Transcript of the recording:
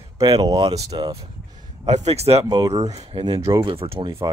Bad a lot of stuff. I fixed that motor and then drove it for 25